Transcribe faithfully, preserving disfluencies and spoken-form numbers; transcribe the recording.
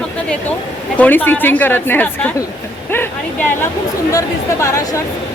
फक्त देतो. ह्याच्यात बारा कोणी stitching करत नाही shirts राहतात. आजकाल. आणि द्यायला खूप सुंदर दिसतं बारा शर्ट्स.